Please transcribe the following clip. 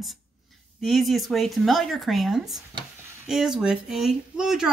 The easiest way to melt your crayons is with a blow dry.